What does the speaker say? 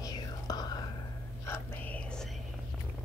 You are amazing.